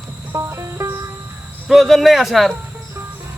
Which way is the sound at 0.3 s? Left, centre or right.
Right.